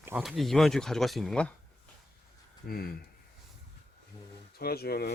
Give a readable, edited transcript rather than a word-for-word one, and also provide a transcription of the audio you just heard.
아, 토끼 2만 원 주고 가져갈 수 있는 거야? 음. 전화 주면은.